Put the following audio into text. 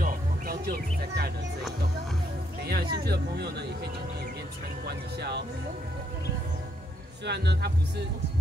旧，照旧址在盖了这一栋。等一下有兴趣的朋友呢，也可以进去里面参观一下哦。虽然呢，它不是。